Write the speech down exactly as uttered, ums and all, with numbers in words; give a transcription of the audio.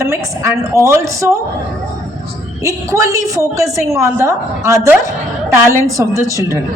Academics and also equally focusing on the other talents of the children.